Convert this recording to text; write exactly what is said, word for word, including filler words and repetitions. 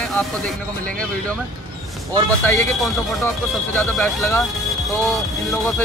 आपको देखने को मिलेंगे वीडियो में। और बताइए कि कौन सा फोटो आपको सबसे ज़्यादा बेस्ट लगा। तो इन लोगों से।